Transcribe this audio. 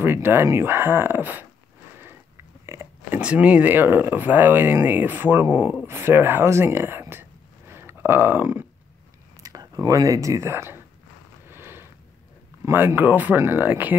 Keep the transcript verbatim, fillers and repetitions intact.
Every dime you have. And to me, they are violating the Affordable Fair Housing Act um, when they do that. My girlfriend and I can't.